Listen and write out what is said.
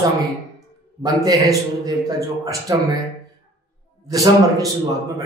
स्वामी बनते हैं सूर्य देवता जो अष्टम में दिसंबर की शुरुआत में।